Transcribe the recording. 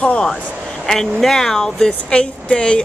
Cause. And now, this 8th day